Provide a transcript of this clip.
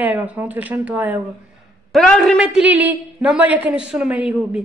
Vero, sono 300 euro. Però rimettili lì, non voglio che nessuno me li rubi.